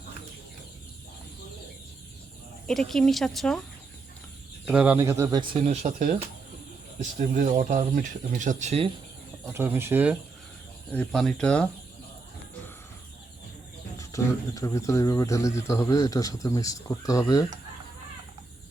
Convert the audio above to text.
এটা কি মিশাচ্ছ? এটা রানীক্ষেতের ভ্যাকসিনের সাথে স্টিম ওয়াটার মিশাচ্ছি। ওয়াটার মিশিয়ে এই পানিটা এটার ভিতরে এইভাবে ঢেলে দিতে হবে, এটার সাথে মিক্স করতে হবে।